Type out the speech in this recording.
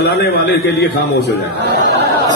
चलाने वाले के लिए खामोश हो जाए।